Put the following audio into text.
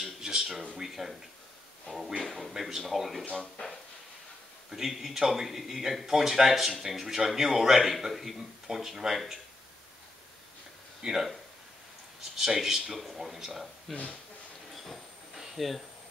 Just a weekend or a week, or maybe it was in the holiday time. But he told me, he pointed out some things which I knew already, but he pointed them out, you know, sages to look for and things like that. Yeah.